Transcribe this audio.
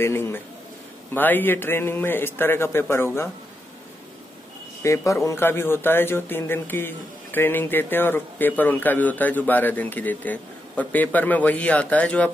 Training में। भाई ये ट्रेनिंग में इस तरह का पेपर होगा। पेपर उनका भी होता है जो 3 दिन की ट्रेनिंग देते हैं और पेपर उनका भी होता है जो 12 दिन की देते हैं। और पेपर में वही आता है जो आप।